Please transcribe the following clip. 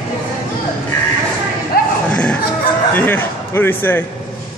Yeah, what did he say?